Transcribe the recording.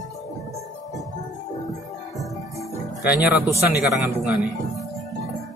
Kayaknya ratusan nih karangan bunga nih.